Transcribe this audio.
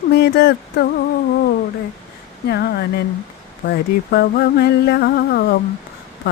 മിതത്തോടെ ഞാനെൻ പരിഭവമെല്ലാം.